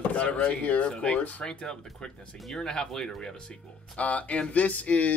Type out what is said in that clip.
Got it right here, of course. They cranked it up with the quickness. A year and a half later, we have a sequel. And this is.